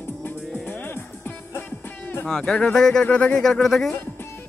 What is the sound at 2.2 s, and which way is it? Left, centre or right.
Speech, centre.